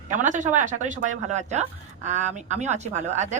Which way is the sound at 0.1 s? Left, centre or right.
Right.